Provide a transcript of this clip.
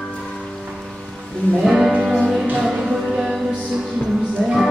Mais on est par les regards de ceux qui nous aiment.